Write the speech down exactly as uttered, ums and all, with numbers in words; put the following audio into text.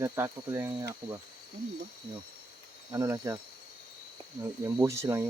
Natakot lang ako ba? Ano ba? Ano lang siya. Yung boses lang.